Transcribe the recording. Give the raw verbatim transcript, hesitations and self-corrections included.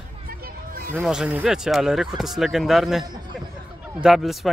Wy może nie wiecie, ale Rychu to jest legendarny double.